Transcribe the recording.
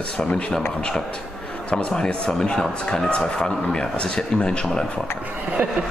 Zwei Münchner machen statt. Sagen wir, es machen jetzt zwei Münchner und keine zwei Franken mehr. Das ist ja immerhin schon mal ein Vorteil.